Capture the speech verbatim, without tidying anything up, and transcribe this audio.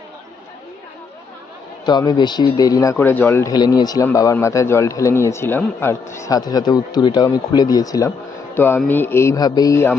তো আমি বেশি দেরি না করে জল ঢেলে নিয়েছিলাম, বাবার মাথায় জল ঢেলে নিয়েছিলাম, আর সাথে সাথে উত্তুরিটাও আমি খুলে দিয়েছিলাম। তো আমি এইভাবেই।